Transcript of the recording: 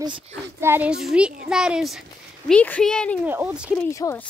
That is recreating the old Skibidi Toilet.